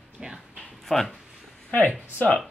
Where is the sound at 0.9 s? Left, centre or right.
Centre.